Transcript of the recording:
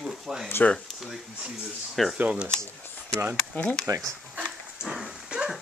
Were playing. Sure. So they can see this. Here, film this. You mind? Mm-hmm. Thanks.